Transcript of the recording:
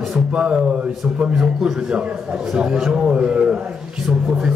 Ils sont pas mis en cause, je veux dire. C'est des gens qui sont professionnels.